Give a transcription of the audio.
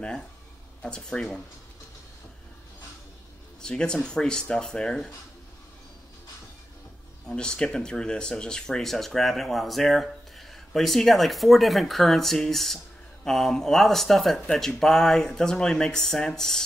That. That's a free one. So you get some free stuff there. I'm just skipping through this. It was just free, so I was grabbing it while I was there. But you see, you got like 4 different currencies. A lot of the stuff that you buy, it doesn't really make sense.